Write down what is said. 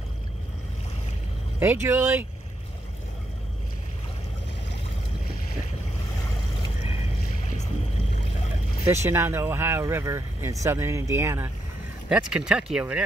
Hey, Julie. Fishing on the Ohio River in southern Indiana. That's Kentucky over there.